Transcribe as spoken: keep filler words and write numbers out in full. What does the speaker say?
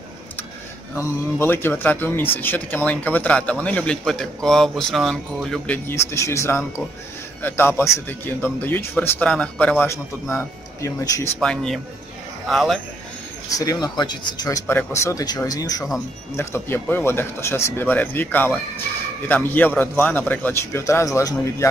Великі витрати у місяць. Що таке маленька витрата? Вони люблять пити каву зранку, люблять їсти щось зранку, тапаси такі там дають в ресторанах, переважно тут на півночі Іспанії. Але все рівно хочеться чогось перекусити, чогось іншого. Дехто п'є пиво, дехто ще собі бере дві кави. І там євро два, наприклад, чи півтора, залежно від.